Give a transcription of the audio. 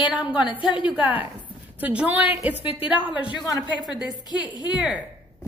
And I'm going to tell you guys, to join, it's $50. You're going to pay for this kit here.